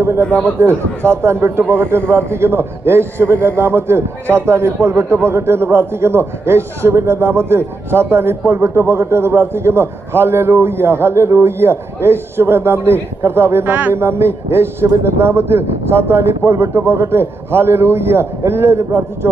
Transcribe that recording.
യേശുവിന്റെ നാമത്തിൽ സാത്താൻ വിട്ടുപോകട്ടെ എന്ന് പ്രാർത്ഥിക്കുന്നു. യേശുവിന്റെ നാമത്തിൽ സാത്താൻ ഇപ്പോൾ വിട്ടുപോകട്ടെ എന്ന് പ്രാർത്ഥിക്കുന്നു. യേശുവിന്റെ നാമത്തിൽ സാത്താൻ ഇപ്പോൾ വിട്ടുപോകട്ടെ എന്ന് പ്രാർത്ഥിക്കുന്നു. Hallelujah, hallelujah. യേശുവേ നന്ദി കർത്താവേ, നന്ദി, നന്ദി. യേശുവിന്റെ നാമത്തിൽ സാത്താൻ ഇപ്പോൾ വിട്ടുപോകട്ടെ. ഹല്ലേലൂയ. എല്ലാവരും പ്രാർത്ഥിച്ചു.